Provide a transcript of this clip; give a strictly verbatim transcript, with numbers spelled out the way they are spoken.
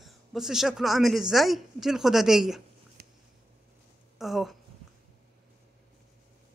بصي شكله عامل إزاي. دي الخدادية اهو.